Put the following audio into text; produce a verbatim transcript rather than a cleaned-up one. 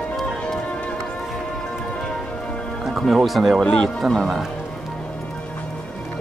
Jag kommer ihåg sen när jag var liten den här.